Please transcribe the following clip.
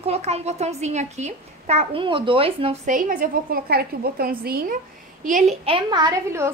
Colocar um botãozinho aqui, tá? Um ou dois, não sei, mas eu vou colocar aqui o botãozinho. E ele é maravilhoso.